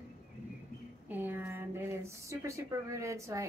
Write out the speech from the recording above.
And it is super, super rooted, so I